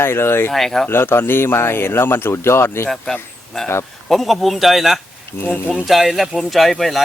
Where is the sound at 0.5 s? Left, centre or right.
Centre.